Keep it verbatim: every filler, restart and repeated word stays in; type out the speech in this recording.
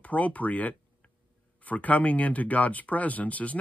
Appropriate for coming into God's presence is